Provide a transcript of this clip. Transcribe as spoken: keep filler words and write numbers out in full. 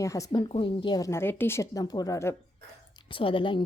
என் ஹஸ்பண்ட்க்கும் இங்கே அவர் நிறைய டிஷர்ட் தான் போடுறாரு. ஸோ அதெல்லாம்.